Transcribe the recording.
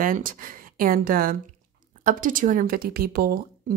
And up to 250 people.